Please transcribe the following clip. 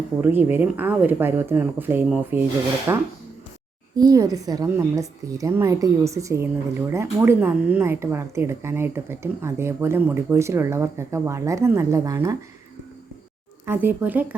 കുറുകി വരും. ആ ഒരു പരുവത്തിന് നമുക്ക് ഫ്ലെയിം ഓഫ് ചെയ്ത് കൊടുക്കാം. ഈ ഒരു സിറം നമ്മൾ സ്ഥിരമായിട്ട് യൂസ് ചെയ്യുന്നതിലൂടെ മുടി നന്നായിട്ട് വളർത്തിയെടുക്കാനായിട്ട് പറ്റും. അതേപോലെ മുടി കൊഴിച്ചിലുള്ളവർക്കൊക്കെ വളരെ നല്ലതാണ്. അതേപോലെ.